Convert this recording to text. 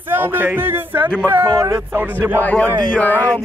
Okay. Did my car, Lil Tony, did my bro Dion.